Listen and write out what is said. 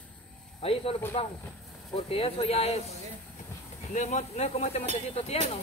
Ahí solo por bajo. Porque eso ya es. No es como este montecito tierno.